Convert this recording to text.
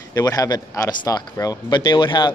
They would have it out of stock, bro. But they would have.